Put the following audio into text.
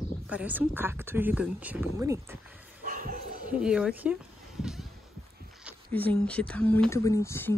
Parece um cacto gigante, é bem bonito. E eu aqui. Gente, tá muito bonitinho.